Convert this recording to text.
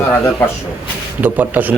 4500। Dupatta.